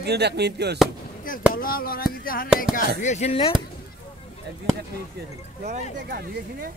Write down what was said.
এক মিনিট কে আছো। এতিয়া জ্বলা ল'ৰাকেইটা গা ধুই আছিল নে? একদিন এক মিনিট কে আছিল। ল'ৰাকেইটা গা ধুই আছিল নে?